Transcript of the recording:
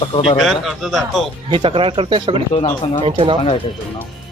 की गैर अर्जदार हो. हे तक्रार करताय सगळे? तुमचं नाव सांगा. यांचं नाव? सांगा, त्याचं नाव.